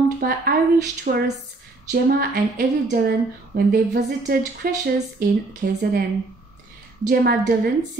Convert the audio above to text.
By Irish tourists Gemma and Eddie Dillon when they visited crèches in KZN. Gemma Dillon